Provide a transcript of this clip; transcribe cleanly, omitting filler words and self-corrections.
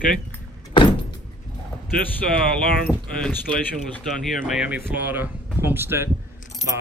Okay. This alarm installation was done here in Miami, Florida, Homestead, by